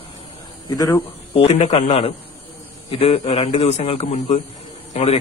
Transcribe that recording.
ഇതൊരു പോത്തിന്റെ കണ്ണാണ്. ഇത് 2 ദിവസങ്ങൾക്ക് മുൻപ് ഞങ്ങളൊരു